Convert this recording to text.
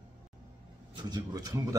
조직으로 전부 다.